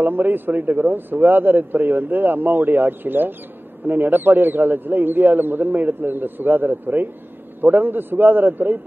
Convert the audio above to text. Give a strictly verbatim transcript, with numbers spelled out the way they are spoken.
பலமுறை சொல்லிட்டு இருக்கிறோம், சுகாதாரத்துறை வந்து அம்மாவுடைய ஆட்சியில், அண்ணன் எடப்பாடியார் காலத்தில் இந்தியாவில் முதன்மை இடத்துல இருந்த சுகாதாரத்துறை தொடர்ந்து சுகாதாரத்துறை.